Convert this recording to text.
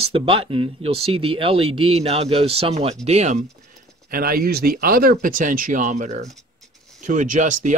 The button, you'll see the LED now goes somewhat dim, and I use the other potentiometer to adjust the